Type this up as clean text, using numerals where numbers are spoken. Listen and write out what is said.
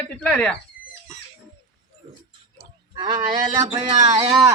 કેટલા રહ્યા? હા, આયા લા ભાઈ, આયા.